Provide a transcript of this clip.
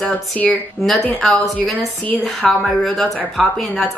Delts here, nothing else. You're gonna see how my rear delts are popping, and that's